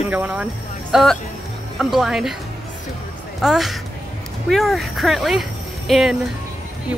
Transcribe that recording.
Going on. I'm blind. We are currently in the